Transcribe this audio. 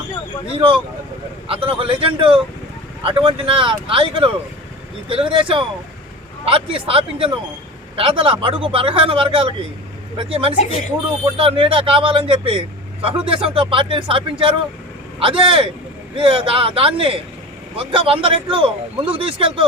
Hero, అతను ఒక legend. అటువంటి నాయకులు ఈ తెలుగుదేశం పార్టీ స్థాపించడం పేదల బడుగు బలహీన వర్గాలకి ప్రతి మనిషికి కూడు గుడ్డ నీడ కావాలని చెప్పి సహృదయంతో పార్టీని స్థాపించారు. అదే దాన్ని 100 రెట్లు ముందుకు తీసుకెళ్తూ.